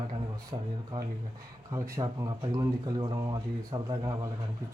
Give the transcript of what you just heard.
వస్తారు. ఏదో కాలక్షేపంగా 10 మంది కలవడం అది సరదాగా వాళ్ళకి అనిపించి.